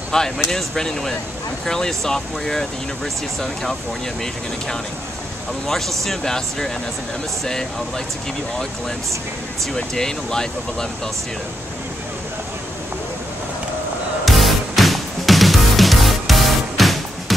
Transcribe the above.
Hi, my name is Brendan Nguyen. I'm currently a sophomore here at the University of Southern California, majoring in accounting. I'm a Marshall Student Ambassador, and as an MSA, I would like to give you all a glimpse to a day in the life of 11th L student.